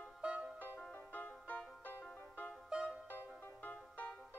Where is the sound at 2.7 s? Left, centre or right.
Right.